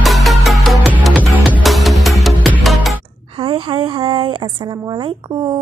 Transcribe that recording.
Hai hai hai, assalamualaikum.